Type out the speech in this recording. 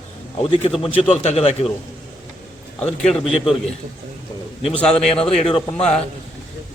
ಅವಧಿಕ್ಕಿಂತ ಮುಂಚಿತವಾಗಿ ತೆಗೆದು ಹಾಕಿದ್ರು. ಅದನ್ನು ಕೇಳ್ರಿ ಬಿಜೆಪಿ ಅವ್ರಿಗೆ. ನಿಮ್ಮ ಸಾಧನೆ ಏನಂದ್ರೆ ಯಡಿಯೂರಪ್ಪನ.